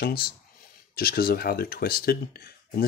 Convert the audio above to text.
Just because of how they're twisted. And